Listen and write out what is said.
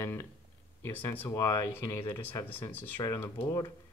And your sensor wire, you can either just have the sensor straight on the board,